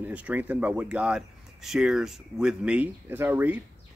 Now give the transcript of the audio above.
and strengthened by what God shares with me as I read.